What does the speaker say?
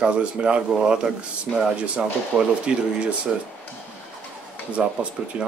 Dokázali jsme dát góla, tak jsme rádi, že se nám to povedlo v té druhé, že se zápas proti nám.